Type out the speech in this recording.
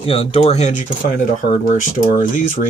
Door hinge you can find at a hardware store. These